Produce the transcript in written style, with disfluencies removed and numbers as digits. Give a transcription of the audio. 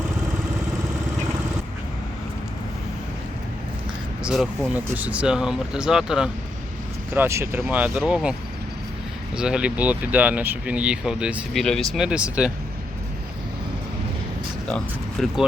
За рахунок ось цього амортизатора краще тримає дорогу. Взагалі було б ідеально, щоб він їхав десь біля 80. Так, прикольно.